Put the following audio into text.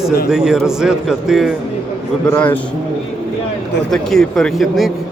Де є розетка, ти вибираєш отакий перехідник.